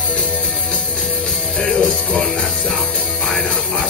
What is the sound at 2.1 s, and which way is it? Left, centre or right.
Music, centre.